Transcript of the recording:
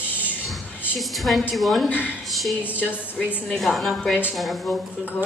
She's 21. She's just recently got an operation on her vocal cord.